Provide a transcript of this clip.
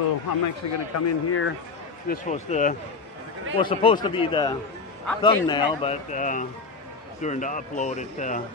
So I'm actually going to come in here. This was supposed to be the thumbnail, but during the upload it